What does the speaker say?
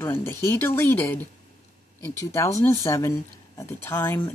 That he deleted in 2007 at the time